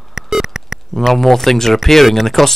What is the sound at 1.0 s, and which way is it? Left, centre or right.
Speech, centre.